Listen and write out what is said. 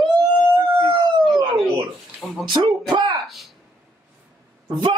You out of order. Tupac.